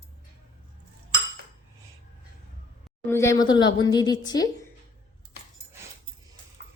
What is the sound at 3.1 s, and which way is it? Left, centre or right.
A woman's voice, centre.